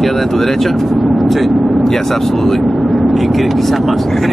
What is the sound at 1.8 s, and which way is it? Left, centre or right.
Speech, centre.